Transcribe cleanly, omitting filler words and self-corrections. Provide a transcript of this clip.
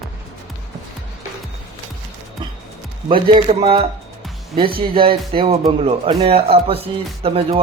બજેટમાં બેસી જાય તેવો બંગલો. અને આ પછી તમે જુઓ.